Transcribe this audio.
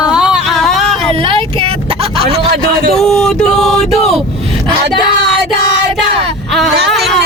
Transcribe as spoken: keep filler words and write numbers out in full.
Ah, I like it. Ano nga, do, do, do, do. Ada, ada, ada. Ah,